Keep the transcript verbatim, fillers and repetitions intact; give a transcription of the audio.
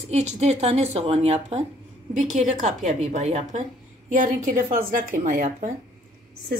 Üç dört tane soğan yapın. Bir kilo kapya biber yapın. Yarım kilo fazla kıyma yapın. Siz